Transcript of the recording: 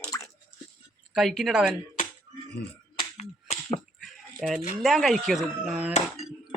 കഴിക്കണ്ടടാ അവൻ. എല്ലാം കഴിക്കും അത്.